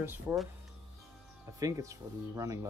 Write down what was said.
Is for. I think it's for the running.